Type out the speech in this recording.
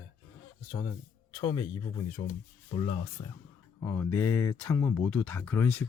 그래서 저는 처음에 이 부분이 좀 놀라웠어요. 내 창문 모두 다 그런 식으로.